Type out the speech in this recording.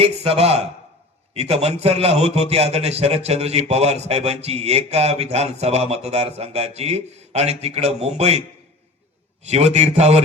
एक सभा इथं मंचरला होत होती आदरणीय शरदचंद्रजी पवार साहेबांची एका विधानसभा मतदारसंघाची, आणि तिकडं मुंबईत शिवतीर्थावर.